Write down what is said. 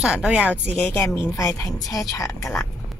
常都有自己嘅免費停車場㗎啦。